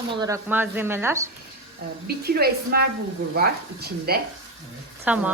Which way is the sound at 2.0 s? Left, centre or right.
Right.